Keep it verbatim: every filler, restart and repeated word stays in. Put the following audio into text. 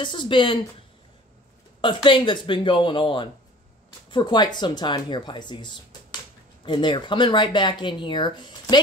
This has been a thing that's been going on for quite some time here, Pisces. And they're coming right back in here.